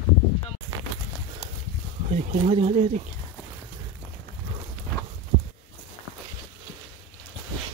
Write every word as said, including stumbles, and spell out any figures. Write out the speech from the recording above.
Hadi, hadi, hadi, hadi, hadi.